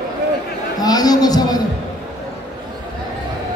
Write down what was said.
आ जाओ कोच साहब, आ जाओ।